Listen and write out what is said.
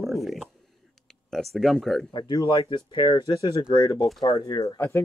Murphy. That's the gum card. I do like this Pairs. This is a gradable card here. I think.